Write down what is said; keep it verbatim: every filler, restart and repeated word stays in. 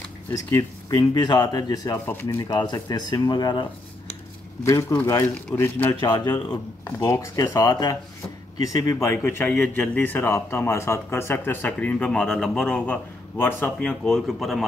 इसकी पिन भी साथ है जिसे आप अपनी निकाल सकते हैं सिम वगैरह। बिल्कुल guys original charger और बॉक्स के साथ है। किसी भी भाई को चाहिए जल्दी से राब्ता हमारे साथ कर सकते हैं। स्क्रीन पे हमारा नंबर होगा, व्हाट्सअप या कॉल के ऊपर हमारा।